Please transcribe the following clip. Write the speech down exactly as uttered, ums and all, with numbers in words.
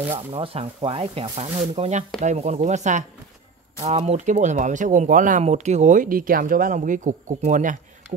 Ngợm nó sảng khoái khỏe khoắn hơn các bác nhá. Đây một con gối massage. À, một cái bộ sản phẩm sẽ gồm có là một cái gối đi kèm cho bác là một cái cục cục nguồn nha. Cục.